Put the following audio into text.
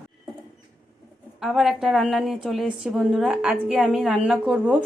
আবার একটা রান্না নিয়ে চলে এসেছি বন্ধুরা। আজকে আমি রান্না করব।